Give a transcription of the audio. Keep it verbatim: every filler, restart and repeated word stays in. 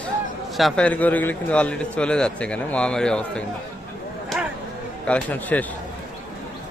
সাফাইয়ের গরুগুলি কিন্তু অলরেডি চলে যাচ্ছে এখানে, মহামারী অবস্থা কিন্তু, কালেকশন শেষ।